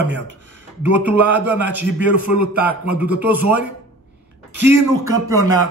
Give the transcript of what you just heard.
Do outro lado, a Nath Ribeiro foi lutar com a Duda Tozzoni, que no campeonato